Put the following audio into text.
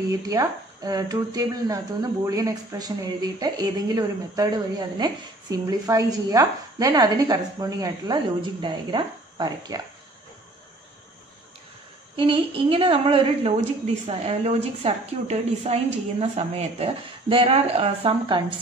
Create ചെയ്യുക. Truth ടേബിളിനകത്തു നിന്ന് Boolean expression എഴുതിയിട്ട് ഏതെങ്കിലും ഒരു മെത്തേഡ് വഴി അതിനെ സിംപ്ലിഫൈ ചെയ്യുക. Then അതിന് കറസ്പോണ്ടിങ് ആയിട്ടുള്ള ലോജിക് ഡയഗ്രാം വരയ്ക്കുക. ഇനി ഇങ്ങനെ നമ്മളൊരു logic circuit design ചെയ്യുന്ന സമയത്ത് there are some.